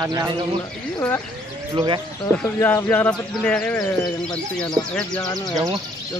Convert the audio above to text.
Iya. Belum ya? Biar dapat beli yang penting anu. Biar anu ya. Kamu?